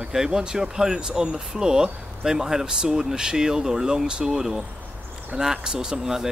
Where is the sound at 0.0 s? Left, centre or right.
Centre.